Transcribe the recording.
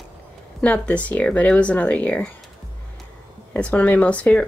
Not this year, but it was another year. It's one of my most favorite